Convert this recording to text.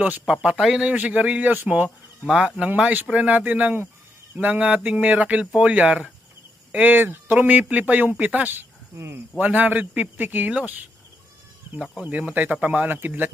Papatay na yung sigarilyas mo, nang ma-spray natin ng ating Miracle Foliar, eh, trumiple pa yung pitas. 150 kilos. Nako, hindi naman tayo tatamaan ng kidlat.